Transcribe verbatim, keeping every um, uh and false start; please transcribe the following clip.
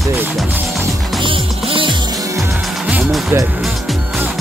There, John. Almost dead.